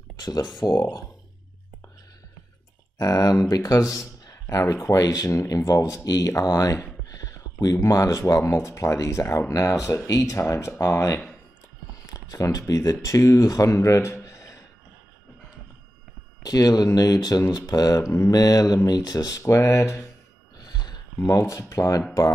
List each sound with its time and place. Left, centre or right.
0.2 s speech: left
3.0 s speech: left
3.9 s a sound: left
4.9 s speech: left
16.4 s speech: left
19.4 s speech: left
20.5 s a sound: left
21.2 s speech: left